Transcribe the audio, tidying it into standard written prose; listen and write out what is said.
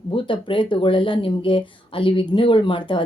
ಭೂತ ಪ್ರೇತಗಳೆಲ್ಲ ನಿಮಗೆ ಅಲ್ಲಿ ವಿಘ್ನಗಳು ಮಾಡ್ತಾವೆ.